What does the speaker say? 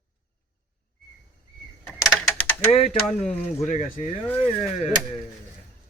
এই টান ঘুরে গেছে। এই।